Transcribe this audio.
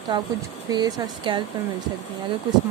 तो आपको फेस और स्कैल्प पर मिल सकती हैं। अगर कोई।